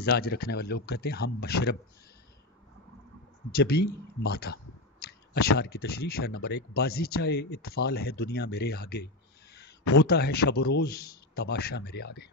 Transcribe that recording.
मिजाज रखने वाले लोग कहते हैं हम मशरब जबी माथा। अशार की तशरीह। शेर नंबर 1, बाजीचाए इत्फाल है दुनिया मेरे आगे, होता है शब रोज़ तमाशा मेरे आगे।